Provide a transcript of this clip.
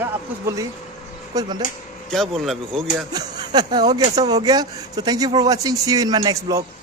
आप कुछ बोल दीजिए, कुछ बंदे। क्या बोलना, अभी हो गया। हो गया, सब हो गया। So thank you for watching. See you in my next vlog.